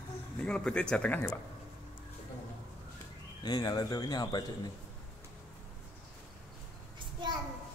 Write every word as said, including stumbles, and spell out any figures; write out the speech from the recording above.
Ini lebetnya Jawa Tengah ya, Pak? Ini nyala tuh, ini apa itu ini?